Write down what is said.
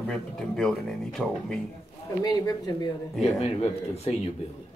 Rippleton building, and he told me. The Minnie Riperton building. Yeah, Minnie Riperton Senior Building.